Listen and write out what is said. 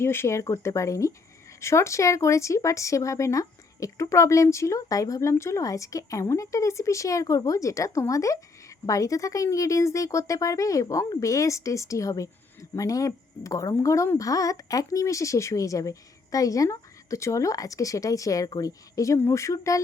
Share করতে পারিনি, short share করেছি, বাট সেভাবে না, একটু প্রবলেম ছিল। তাই ভাবলাম চলো আজকে এমন একটা রেসিপি শেয়ার করব যেটা তোমাদের বাড়িতে থাকা ইনগ্রিডিয়েন্টস দিয়েই করতে পারবে এবং বেশ টেস্টি হবে। মানে গরম গরম ভাত এক নিমেষে শেষ হয়ে যাবে, তাই জানো তো। চলো আজকে সেটাই শেয়ার করি। এই যে মুসুর ডাল।